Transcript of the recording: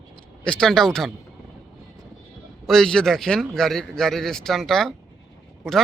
স্ট্যান্ডটা উঠান। ওই যে দেখেন গাড়ির স্ট্যান্ডটা উঠান।